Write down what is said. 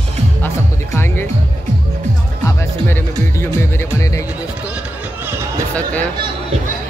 आप सबको दिखाएंगे। आप ऐसे मेरे में वीडियो में मेरे बने रहिए दोस्तों, देख सकते हैं।